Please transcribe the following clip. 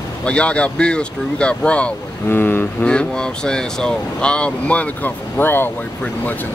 Like y'all got Beale Street, we got Broadway. You get what I'm saying? So all the money come from Broadway pretty much in